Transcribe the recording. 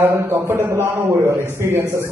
கம்ஃபர்டபுளான ஒரு எக்ஸ்பீரியன்ஸஸ்.